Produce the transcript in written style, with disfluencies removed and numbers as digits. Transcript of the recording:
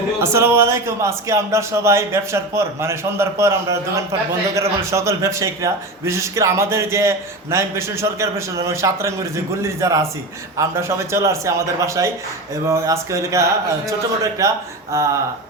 আসসালামু আলাইকুম। আজকে আমরা সবাই ব্যবসার পর, মানে সন্ধ্যার পর আমরা দোকানপাট বন্ধ করার পর সকল ব্যবসায়িকরা, বিশেষ করে আমাদের যে নাইম ফ্যাশন, সরকার ফ্যাশন এবং সাতরাঙ্গুর যে গল্লির যারা আছি, আমরা সবাই চলে আসছি আমাদের বাসায়। এবং আজকে হইলে ছোট মোটো একটা।